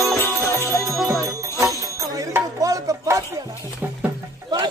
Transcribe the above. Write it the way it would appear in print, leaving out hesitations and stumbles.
அவன் இருக்கிற கோலத்தை பாத்தியாடா?